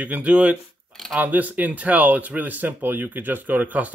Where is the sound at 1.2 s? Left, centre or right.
Right.